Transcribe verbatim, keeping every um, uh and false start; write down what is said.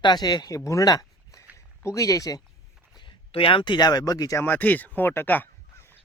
છે એ ભૂંડણા પૂગી જાય છે, તો એ આમથી જ આવે, બગીચામાંથી જ સો ટકા.